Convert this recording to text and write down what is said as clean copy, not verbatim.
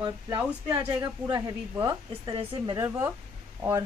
और ब्लाउज पे आ जाएगा पूरा हैवी वर्क, इस तरह से मिरर वर्क और।